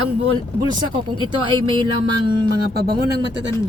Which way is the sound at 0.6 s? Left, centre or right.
Centre.